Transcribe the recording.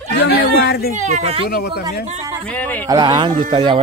Dios me guarde. Buscate uno vos también. A la Angie estaría bueno.